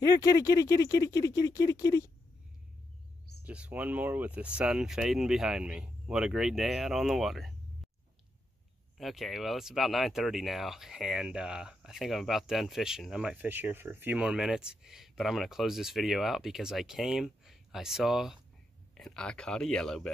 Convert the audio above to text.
Here, kitty, kitty, kitty, kitty, kitty, kitty, kitty, kitty. Just one more with the sun fading behind me. What a great day out on the water. Okay, well, it's about 9:30 now, and I think I'm about done fishing. I might fish here for a few more minutes, but I'm going to close this video out because I came, I saw, and I caught a yellowbelly.